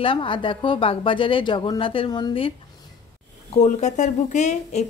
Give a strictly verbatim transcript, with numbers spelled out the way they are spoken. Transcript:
আর দেখো বাগবাজারে জগন্নাথের মন্দির। কলকাতার বুকে এই।